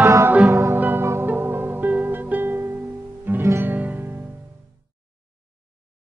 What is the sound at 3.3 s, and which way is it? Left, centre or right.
Guitar, right.